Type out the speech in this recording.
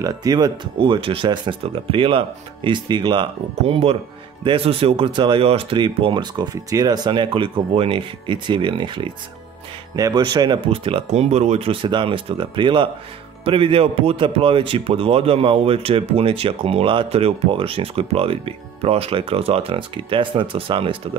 Tivat uveče 16. aprila i stigla u Kumbor, gde su se ukrcala još tri pomorska oficira sa nekoliko vojnih i civilnih lica. Nebojša je napustila Kumbor ujutru 17. aprila, prvi deo puta ploveći pod vodom, a uveče puneći akumulatore u površinskoj plovidbi. Prošla je kroz Otrantski tesnac 18.